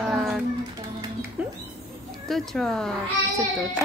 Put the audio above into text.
Tow truck. It's a tow truck.